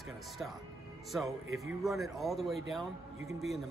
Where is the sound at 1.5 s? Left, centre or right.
Centre.